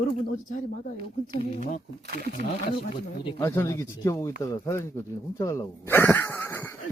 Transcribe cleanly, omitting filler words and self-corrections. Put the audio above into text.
여러분 어디 자리 마다요. 근처에. 이만큼 안 나갈까 싶어. 아, 저는 이렇게 지켜보고 있다가 사장님 거 지금 훔쳐가려고.